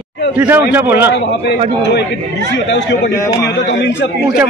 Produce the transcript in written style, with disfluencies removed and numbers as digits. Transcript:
जी sir, ऊंचा बोलना। वहाँ पे जो एक डीसी होता है उसके ऊपर डिस्कॉम नहीं होता, तो हम इनसे अपील ऊंचा।